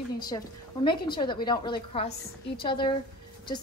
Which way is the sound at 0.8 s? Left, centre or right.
Centre.